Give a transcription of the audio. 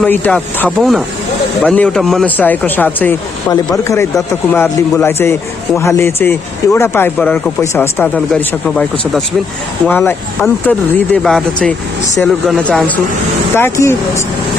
इँटा थपाउन भन्ने एउटा मनसायको साथ चाहिँ उहाँले भर्खरै दत्त कुमार लिम्बूलाई चाहिँ उहाँले चाहिँ एउटा पाइप बराबरको पैसा हस्तान्तरण गरिसक्नु भएको छ। दर्शकवृन्द, उहाँलाई अन्तर हृदयबाट चाहिँ सेल्युट गर्न चाहन्छु ताकि।